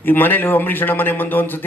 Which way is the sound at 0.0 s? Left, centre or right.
Left.